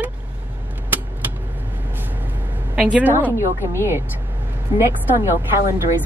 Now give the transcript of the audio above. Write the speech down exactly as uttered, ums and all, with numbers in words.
And give it a Starting your commute. Next on your calendar is